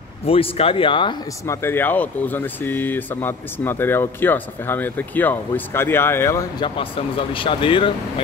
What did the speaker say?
Vou escariar esse material, ó, tô usando esse material aqui, ó, essa ferramenta aqui, ó. Vou escariar ela, já passamos a lixadeira.